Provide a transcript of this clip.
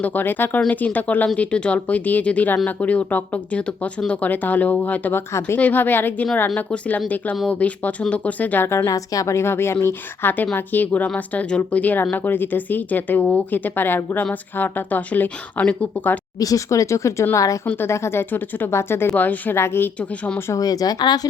করে, তার কারণে চিন্তা করলাম যে একটু জলপাই দিয়ে যদি রান্না করি, ও টক টক যেহেতু পছন্দ করে তাহলে ও হয়তো বা খাবে। তো এইভাবে আরেকদিনও রান্না করছিলাম, দেখলাম ও বেশ পছন্দ করছে, যার কারণে আজকে আবার এভাবেই আমি হাতে মাখিয়ে গুঁড়া মাছটা জলপাই দিয়ে রান্না করে দিতেছি, যাতে ও খেতে পারে। আর গুঁড়া মাছ খাওয়াটা তো আসলে অনেক উপকার, বিশেষ করে চোখের জন্য। আর এখন তো দেখা যায় ছোট ছোট বাচ্চাদের বয়সের আগেই চোখে সমস্যা হয়ে যায়। আর আসলে।